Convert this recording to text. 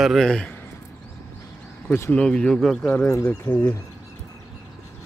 कर रहे हैं, कुछ लोग योगा कर रहे हैं। देखें ये।